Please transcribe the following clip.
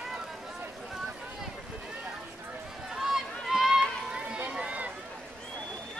And then.